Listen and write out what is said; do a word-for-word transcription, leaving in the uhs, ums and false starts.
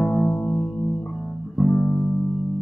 (no speech)